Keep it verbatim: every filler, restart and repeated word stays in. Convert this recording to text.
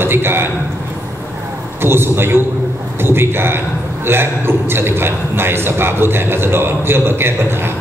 ธิการ ผู้สูงอายุผู้พิการและกลุ่มชาติพันธุ์ในสภาผู้แทนราษฎรเพื่อมาแก้ปัญหา